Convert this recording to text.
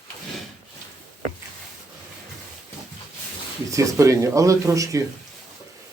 І ці спаріння, але трошки.